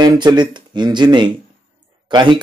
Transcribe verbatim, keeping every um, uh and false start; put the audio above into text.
स्वयंचलित इंजिने काही.